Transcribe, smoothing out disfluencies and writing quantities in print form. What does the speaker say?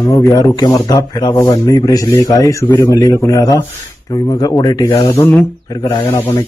हो गया रुके मरदा। फिर आप नई प्रेस लेकर आए, सुबह मैं लेकर को आया था क्योंकि मैं ओड़े टेक आया था दोनों। फिर घर आया ना अपने।